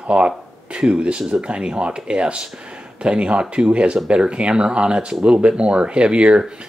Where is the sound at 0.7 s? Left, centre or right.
Right.